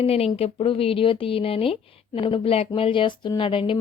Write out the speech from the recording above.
నేను ఇంకెప్పుడు వీడియో తీయనని నన్ను బ్లాక్మెయిల్ చేస్తున్నాడండి.